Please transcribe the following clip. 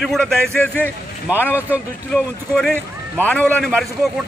కూడా దయచేసి మానవత్వం దృష్టిలో ఉంచుకొని మానవులని మర్చిపోకుండా.